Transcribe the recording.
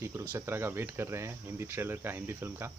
कुरुक्षेत्र का वेट कर रहे हैं, हिंदी ट्रेलर का, हिंदी फिल्म का।